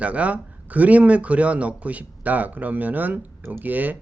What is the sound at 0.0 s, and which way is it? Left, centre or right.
Speech, centre.